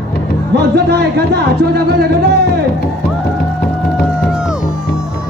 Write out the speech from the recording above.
Vâng, rất hay, khán giả cho ra bây giờ lên.